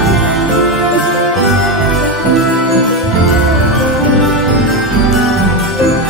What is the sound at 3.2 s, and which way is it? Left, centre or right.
Music, centre.